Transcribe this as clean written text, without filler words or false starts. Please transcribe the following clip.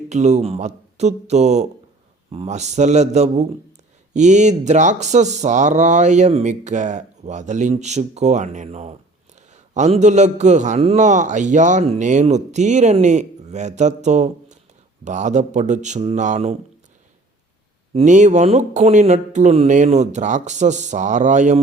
ఇట్లు మత్తుతో మసలెదవు, ఈ ద్రాక్ష సారాయమిక వదలించుకో అనెను. అందులకు హన్నా, అయ్యా, నేను తీరని వ్యధతో బాధపడుచున్నాను. నీవనుకొనినట్లు నేను ద్రాక్ష సారాయము.